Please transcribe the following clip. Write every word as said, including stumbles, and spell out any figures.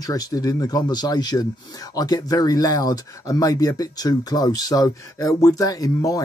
Interested in the conversation, I get very loud and maybe a bit too close. So uh, with that in mind,